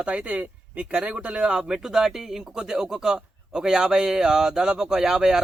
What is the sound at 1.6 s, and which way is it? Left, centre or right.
Speech, centre.